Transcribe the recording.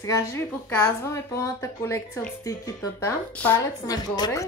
Сега ще ви показваме пълната колекция от стикитата. Палец нагоре.